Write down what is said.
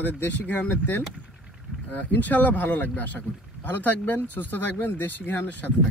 আমাদের দেশি ঘ্রাণের তেল ইনশাল্লাহ ভালো লাগবে আশা করি। ভালো থাকবেন, সুস্থ থাকবেন, দেশি ঘ্রাণের সাথে থাকবেন।